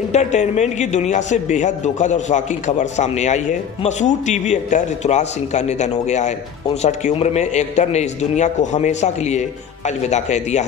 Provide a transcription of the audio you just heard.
Entertainment की दुनिया से बेहद दुखद और शॉकिंग खबर सामने आई है। मशहूर टीवी एक्टर ऋतुराज सिंह का निधन हो गया है। 59 की उम्र में एक्टर ने इस दुनिया को हमेशा के लिए अलविदा कह दिया।